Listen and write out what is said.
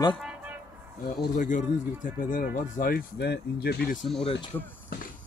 Orada gördüğünüz gibi tepeler var. Zayıf ve ince birisinin oraya çıkıp.